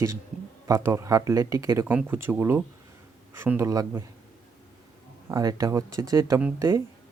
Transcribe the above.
পাথর হাঁটলে ঠিক এরকম কুচিগুলো সুন্দর লাগবে। আর এটা হচ্ছে যে এটার মধ্যে।